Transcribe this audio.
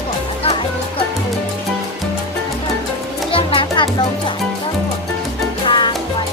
กดแล้วก็อันนี้กดปุ่ม แล้วก็เรื่องน้ำอัดลมส่วนอันนี้ก็กด ค้างไว้